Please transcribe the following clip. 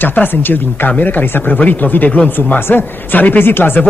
Și-a tras în cel din cameră, care s-a prăvălit lovit de glonț sub masă, s-a repezit la zăvor.